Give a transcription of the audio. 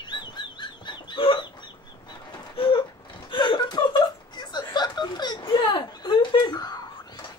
Peppa Pig. You said Peppa Pig? Yeah, Peppa Pig.